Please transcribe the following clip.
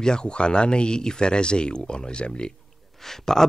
Življahu Hananeji i Ferezeji u onoj zemlji. Pa.